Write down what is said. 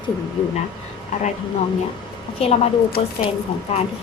ถึงอยู่นะ อะไรทำนองเนี้ย โอเค เรามาดูเปอร์เซ็นต์ของการที่